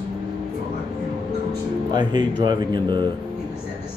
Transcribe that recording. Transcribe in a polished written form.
Felt like, you know, coach said. I hate driving in the